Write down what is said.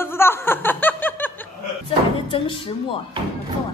知道。这还是真实磨，好重啊！